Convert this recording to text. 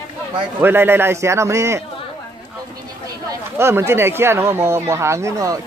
โอ้ย ไล่แสนเนาะ มื้อนี้ เหมือนที่ไหนเคียนเนาะ หมอหาเงินเนาะ